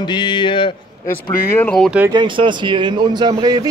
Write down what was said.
Dir. Es blühen rote Gangsters hier in unserem Revier.